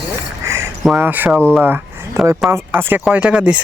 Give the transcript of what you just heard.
মাশাআল্লাহ। তাহলে আজকে কয় টাকা দিচ্ছে?